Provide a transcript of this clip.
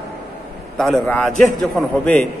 তাহলে রাজেহ যখন হবে,